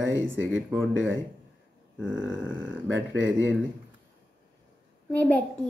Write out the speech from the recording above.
Circuit board එකයි බැටරියයි තියෙන්නේ. මේ බැටරි.